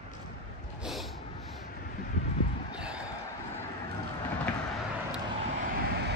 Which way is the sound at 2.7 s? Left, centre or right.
Centre.